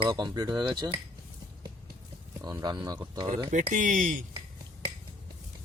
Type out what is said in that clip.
Complete হয়ে গেছে, এখন রান্না করতে হবে। পেটি।